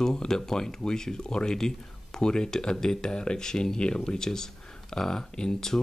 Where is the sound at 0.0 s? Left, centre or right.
Centre.